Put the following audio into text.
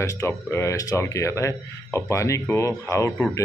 Install किया जाता है और पानी को how to.